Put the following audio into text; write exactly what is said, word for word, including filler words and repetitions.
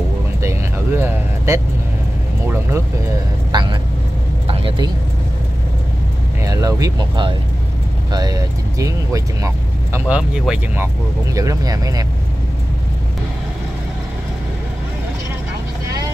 Bằng tiền thử test mua lon nước tặng tặng cho Tiến. Này lơ vip một thời, một thời chinh chiến quay chân một, ốm ốm với quay chân một cũng dữ lắm nha mấy anh em.